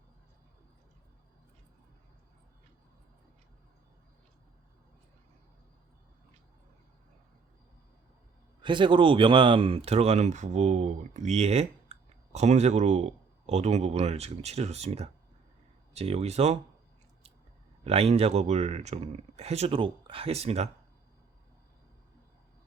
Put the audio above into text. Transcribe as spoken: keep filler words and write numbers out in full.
회색으로 명암 들어가는 부분 위에 검은색으로 어두운 부분을 지금 칠해줬습니다. 이제 여기서 라인 작업을 좀 해주도록 하겠습니다.